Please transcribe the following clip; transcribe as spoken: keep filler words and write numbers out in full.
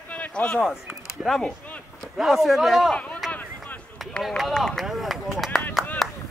Azaz! Bravo! Jó a szöglet! Igen, Gala!